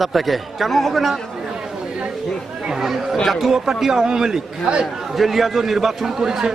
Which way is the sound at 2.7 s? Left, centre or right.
Centre.